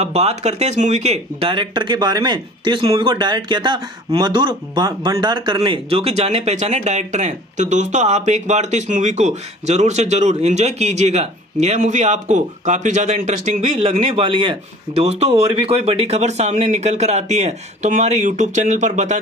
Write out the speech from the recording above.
अब बात करते हैं इस मूवी के डायरेक्टर के बारे में। तो इस मूवी को डायरेक्ट किया था मधुर भंडारकर ने, जो कि जाने पहचाने डायरेक्टर हैं। तो दोस्तों आप एक बार तो इस मूवी को जरूर से जरूर एंजॉय कीजिएगा। यह मूवी आपको काफी ज्यादा इंटरेस्टिंग भी लगने वाली है। दोस्तों और भी कोई बड़ी खबर सामने निकल कर आती है तो हमारे यूट्यूब चैनल पर बता।